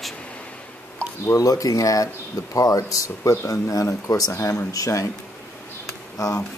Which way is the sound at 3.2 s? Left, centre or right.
Left.